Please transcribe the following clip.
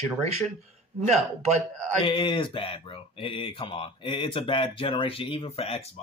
Generation? No, but it is bad, bro. Come on. It's a bad generation, even for Xbox.